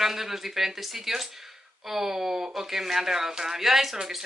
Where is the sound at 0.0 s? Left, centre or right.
Centre.